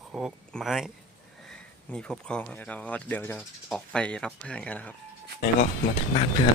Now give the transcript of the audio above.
โคกไม้ มีพบคลองครับเราก็เดี๋ยวจะออกไปรับเพื่อนกันนะครับนี่ก็มาถึงบ้านเพื่อน